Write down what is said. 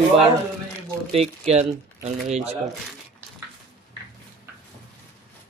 Bar. Pick yan. Ano range ko.